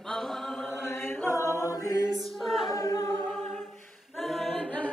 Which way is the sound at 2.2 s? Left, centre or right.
Centre.